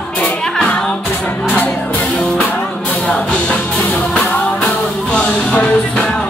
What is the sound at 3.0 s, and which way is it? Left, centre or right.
Music, centre.